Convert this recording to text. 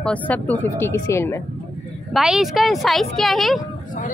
और सब 250 की सेल में। भाई इसका साइज़ क्या है?